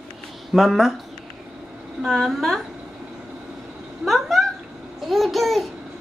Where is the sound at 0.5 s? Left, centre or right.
Centre.